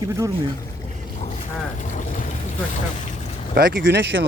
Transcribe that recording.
Gibi durmuyor. He. Uzaktan. Belki güneş yanı.